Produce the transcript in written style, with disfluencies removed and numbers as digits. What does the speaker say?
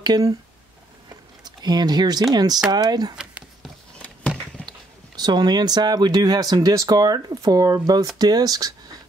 And here's the inside. So on the inside, we do have some disc art for both discs.